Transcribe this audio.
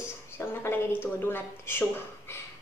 So, ang nakalagay dito, do not show.